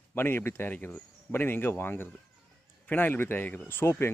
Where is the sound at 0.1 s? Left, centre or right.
Left.